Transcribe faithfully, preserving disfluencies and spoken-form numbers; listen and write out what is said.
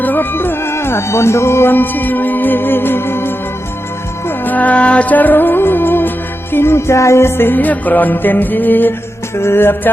รถราดบนดวงชีวิต กว่าจะรู้กินใจเสียกร่อนเต็มทีเกือบจะ